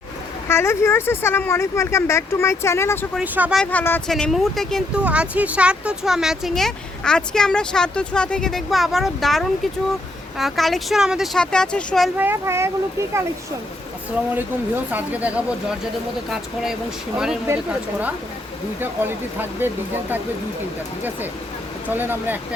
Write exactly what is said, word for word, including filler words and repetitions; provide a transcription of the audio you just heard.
Hello viewers, আসসালামু আলাইকুম, welcome back to my channel. আশা করি সবাই ভালো আছেন। এই মুহূর্তে কিন্তু আছি সার্থ ছোঁয়া ম্যাচিংয়ে। আজকে আমরা সার্থ ছোঁয়া থেকে দেখব আবারও দারুণ কিছু কালেকশন। আমাদের সাথে আছে সোহেল ভাইয়া। ভাইয়া, এগুলো কি কালেকশন? আসসালামু আলাইকুম ভিউয়ার্স, আজকে দেখাবো জর্জেটের মধ্যে কাজ করা এবং সীমারের মধ্যে কাজ করা। দুইটা কোয়ালিটি থাকবে, ডিজাইন থাকবে দুই তিনটা, ঠিক আছে? তো চলেন আমরা একটা।